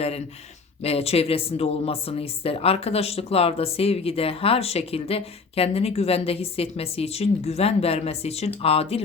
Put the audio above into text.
Çevresinde olmasını ister. Arkadaşlıklarda, sevgide, her şekilde kendini güvende hissetmesi için, güven vermesi için adil.